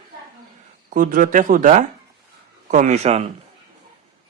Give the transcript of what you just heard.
কুদরতে খুদা কমিশন।